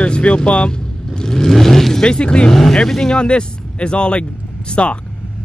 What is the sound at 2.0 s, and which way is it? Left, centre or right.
Speech, left.